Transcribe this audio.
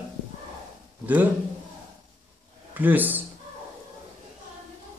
2 plus.